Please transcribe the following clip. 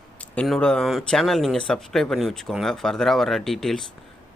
என்னோடய சேனல் நீங்கள் சப்ஸ்கிரைப் பண்ணி வச்சுக்கோங்க. ஃபர்தராக வர்ற டீட்டெயில்ஸ்.